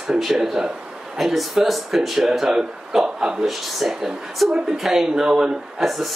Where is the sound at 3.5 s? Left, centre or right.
Centre.